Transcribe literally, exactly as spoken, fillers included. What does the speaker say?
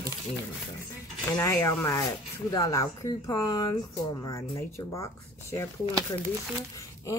And I have my two dollar coupon for my Nature Box shampoo and conditioner. And